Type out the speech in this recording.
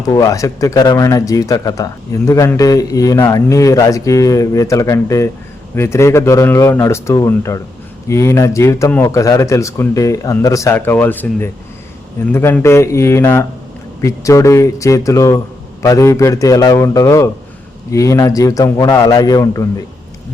ఆసక్తికరమైన జీవిత కథ. ఎందుకంటే ఈయన అన్ని రాజకీయవేత్తల కంటే వ్యతిరేక ధోరణిలో నడుస్తూ ఉంటాడు. ఈయన జీవితం ఒక్కసారి తెలుసుకుంటే అందరూ షాక్ అవ్వాల్సిందే. ఎందుకంటే ఈయన పిచ్చోడి చేతిలో పదవి పెడితే ఎలా ఉంటుందో ఈయన జీవితం కూడా అలాగే ఉంటుంది.